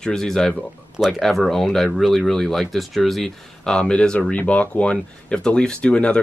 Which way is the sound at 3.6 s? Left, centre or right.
Centre.